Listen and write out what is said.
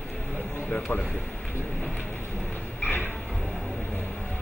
Te dejo elegir.